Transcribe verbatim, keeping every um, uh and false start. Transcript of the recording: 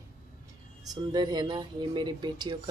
सुंदर है ना ये मेरी बेटियों का।